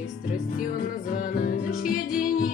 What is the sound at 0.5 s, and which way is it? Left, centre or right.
Music, left.